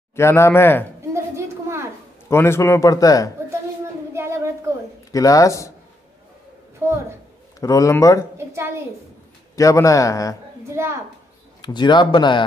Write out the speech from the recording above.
क्या नाम है? इंद्रजीत कुमार। कौन स्कूल में पढ़ता है? उत्तर मध्य विद्यालय भरतकोल। Class? 4। Roll number? 41। क्या बनाया है? जिराफ। जिराफ बनाया।